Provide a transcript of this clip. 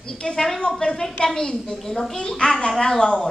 Y que sabemos perfectamente que lo que él ha agarrado ahora.